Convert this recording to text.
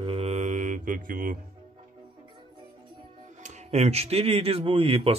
Как его, М4 резьбу и по